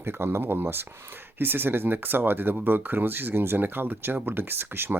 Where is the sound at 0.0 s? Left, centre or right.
Right.